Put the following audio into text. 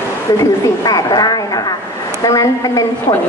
หรือถือศีลแปดก็ได้นะคะ ดังนั้นมันเป็นผล